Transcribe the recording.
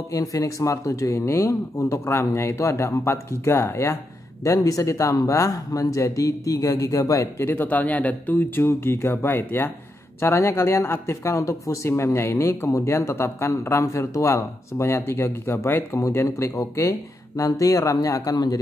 Infinix Smart 7 ini untuk RAM-nya itu ada 4 GB ya, dan bisa ditambah menjadi 3 GB. Jadi totalnya ada 7 GB ya. Caranya kalian aktifkan untuk fusi memnya ini, kemudian tetapkan RAM virtual sebanyak 3 GB, kemudian klik OK. Nanti RAM-nya akan menjadi